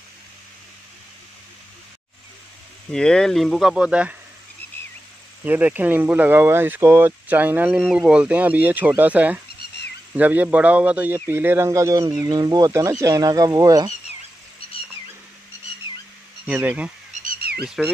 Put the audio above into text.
ये नींबू का पौधा है, ये देखें नींबू लगा हुआ है, इसको चाइना नींबू बोलते हैं। अभी ये छोटा सा है, जब ये बड़ा होगा तो ये पीले रंग का जो नींबू होता है ना चाइना का, वो है। ये देखें इस पे भी।